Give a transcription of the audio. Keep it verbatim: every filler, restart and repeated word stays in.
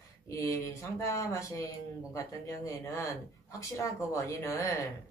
이 상담하신 분 같은 경우에는 확실한 그 원인을